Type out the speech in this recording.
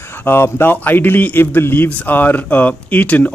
Now, ideally, if the leaves are eaten